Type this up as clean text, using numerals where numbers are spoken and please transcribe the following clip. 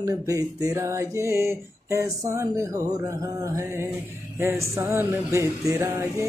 भी तेरा ये एहसान हो रहा है, एहसान भी तेरा ये।